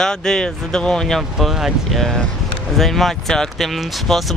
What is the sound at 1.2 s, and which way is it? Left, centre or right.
Speech, centre.